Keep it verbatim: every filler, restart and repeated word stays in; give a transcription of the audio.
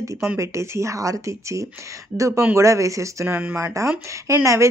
దీపం పెట్టేసి హారతి ఇచ్చి ధూపం కూడా వేసేస్తున్నాను అనమాట. అండ్ నైవేద్యం.